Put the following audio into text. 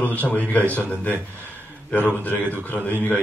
참 의미가 있었는데 여러분들에게도 그런 의미가.